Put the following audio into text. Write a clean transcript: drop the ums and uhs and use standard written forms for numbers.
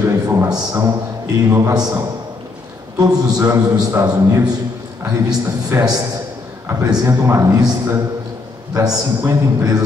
Da Informação e Inovação. Todos os anos nos Estados Unidos, a revista Fast apresenta uma lista das 50 empresas.